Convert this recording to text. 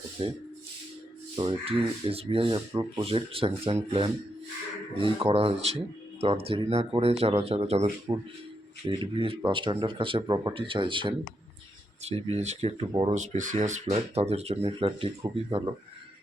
ওকে, তো এটি SBI approve project, sanction plan দিয়েই করা হয়েছে। তো আর দেরি না করে যারা যারা যাদবপুর 8B বাস স্ট্যান্ডের কাছে প্রপার্টি চাইছেন, 3 BHK একটু বড় স্পেসিয়াস ফ্ল্যাট, তাদের জন্য ফ্ল্যাটটি খুবই ভালো।